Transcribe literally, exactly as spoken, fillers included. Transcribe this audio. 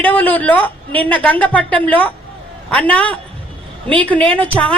విడవలూరులో, నిన్న గంగపట్నంలో అన్నా మీకు నేను చాలా.